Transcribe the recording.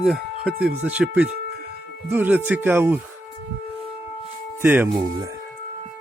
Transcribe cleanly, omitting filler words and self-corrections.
Я хотів зачепити дуже цікаву тему, бля.